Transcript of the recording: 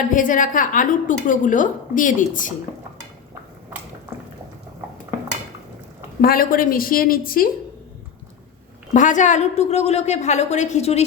ভেজে রাখা আলুর টুকরোগুলো দিয়ে দিচ্ছি। ভালো করে মিশিয়ে নিচ্ছি। ভাজা আলুর টুকরোগুলোকে ভালো করে খিচুড়ির